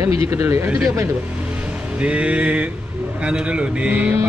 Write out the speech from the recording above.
Biji kedelai. Itu diapain tuh, Pak? Di anu dulu, di apa?